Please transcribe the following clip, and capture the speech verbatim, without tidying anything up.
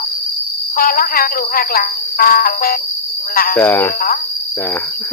พอแล้วหักลูกหักหลานตาแว่นหลาน จ้า จ้า